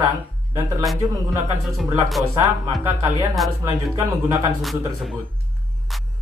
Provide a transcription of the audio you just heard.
Dan terlanjur menggunakan susu berlaktosa, maka kalian harus melanjutkan menggunakan susu tersebut.